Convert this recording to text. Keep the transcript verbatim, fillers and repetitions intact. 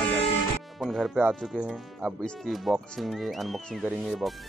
अपन घर पे आ चुके हैं। अब इसकी बॉक्सिंग अनबॉक्सिंग करेंगे। बॉक्स।